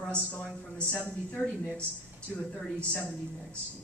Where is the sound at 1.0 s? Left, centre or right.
Centre.